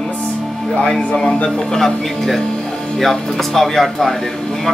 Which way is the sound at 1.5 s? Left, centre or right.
Centre.